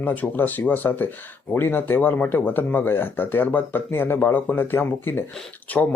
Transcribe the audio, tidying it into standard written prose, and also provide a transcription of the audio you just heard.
છોકરા શિવા સાથે હોળીના તહેવાર માટે વતનમાં ગયા હતા. ત્યારબાદ પત્ની અને બાળકોને ત્યાં મૂકીને 6.